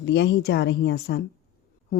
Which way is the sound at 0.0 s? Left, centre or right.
Left.